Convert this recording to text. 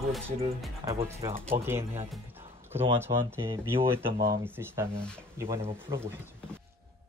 알보칠을 어게인 해야 됩니다. 그동안 저한테 미워했던 마음 있으시다면 이번에 한번 풀어보시죠.